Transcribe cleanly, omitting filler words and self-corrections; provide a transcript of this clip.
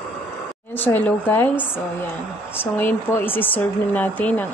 So hello guys. So yan. So ngayon po isi-serve na natin ang